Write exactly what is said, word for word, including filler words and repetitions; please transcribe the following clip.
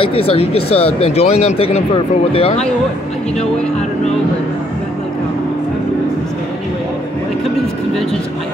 Like this? Are you just uh, enjoying them, taking them for, for what they are? I, you know what? I don't know, but, but like, um, I don't know what this, but anyway, when I come to these conventions, I.